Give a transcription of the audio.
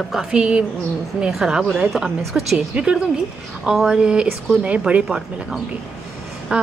काफ़ी में ख़राब हो रहा है, तो अब मैं इसको चेंज भी कर दूँगी और इसको नए बड़े पॉट में लगाऊंगी।